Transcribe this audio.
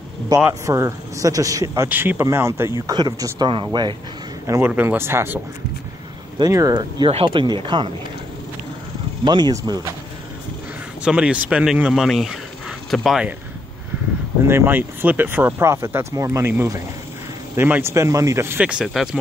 Bought for such a cheap amount that you could have just thrown it away and it would have been less hassle. Then you're helping the economy. Money is moving. Somebody is spending the money to buy it. Then they might flip it for a profit. That's more money moving. They might spend money to fix it. That's more.